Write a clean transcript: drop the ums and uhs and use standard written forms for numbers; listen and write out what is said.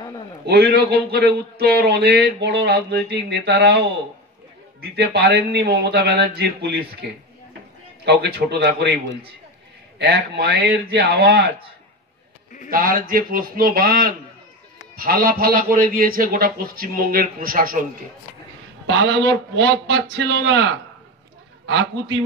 ওই রকম করে উত্তর অনেক বড় রাজনৈতিক নেতারাও দিতে পারেননি মমতা ব্যানার্জির পুলিশকে। কাউকে ছোট না করেই বলছি, এক মায়ের যে আওয়াজ, তার যে প্রশ্নবান, ফালা ফালা করে দিয়েছে গোটা পশ্চিমবঙ্গের প্রশাসনকে। পালানোর পথ পাচ্ছিল না। আকুতি।